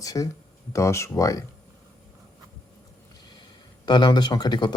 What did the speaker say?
হচ্ছে 10y। তাহলে আমাদের সংখ্যাটি কত?